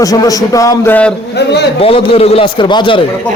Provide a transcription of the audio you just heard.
সুন্দর সুটাম দেহের বলদ গরুগুলো আজকের বাজারে।